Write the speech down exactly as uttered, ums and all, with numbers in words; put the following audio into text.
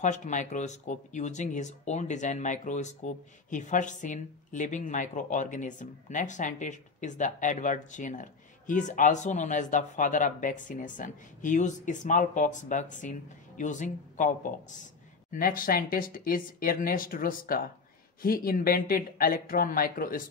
First microscope. Using his own design microscope, he first seen living microorganism. Next scientist is the Edward Jenner. He is also known as the father of vaccination. He used smallpox vaccine using cowpox. Next scientist is Ernest Ruska. He invented electron microscope.